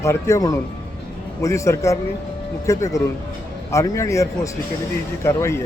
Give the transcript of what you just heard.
भारतीय म्हणून मोदी सरकारने मुख्यत्वे करून आर्मी आणि एअरफोर्सने केलेली ही जी कारवाई आहे.